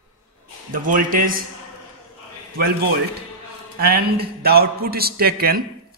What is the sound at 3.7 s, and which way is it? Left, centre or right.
A man's voice, right.